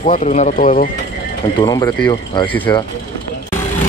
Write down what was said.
4 y una loto de 2. En tu nombre, tío. A ver si se da.